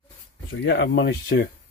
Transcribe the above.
So yeah, I've managed to